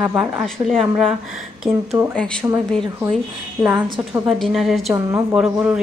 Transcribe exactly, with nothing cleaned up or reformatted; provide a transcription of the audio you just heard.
খাবার। আসলে আমরা কিন্তু একসময় বের হই লাঞ্চ অথবা ডিনারের জন্য বড় বড়।